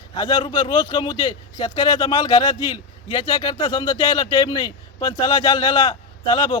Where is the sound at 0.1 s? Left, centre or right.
Centre.